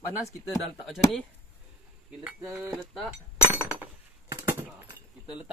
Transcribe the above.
Panas, kita dah letak macam ni. Kita letak.